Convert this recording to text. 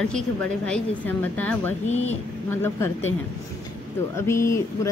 लड़की के बड़े भाई जैसे हम बताएं वही मतलब करते हैं। तो अभी पूरा।